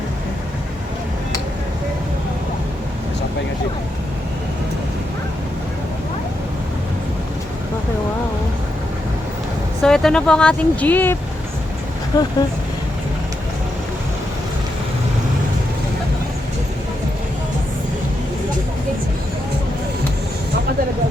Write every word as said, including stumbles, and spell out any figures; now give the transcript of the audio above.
Sampay nga jeep. Okay, wow. So, ito na po ang ating jeep.